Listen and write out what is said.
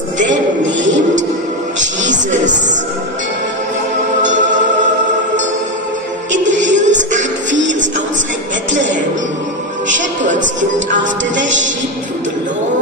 Then named Jesus. In the hills and fields outside Bethlehem, shepherds looked after their sheep through the long